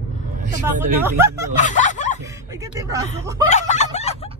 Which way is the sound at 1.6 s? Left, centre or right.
Centre.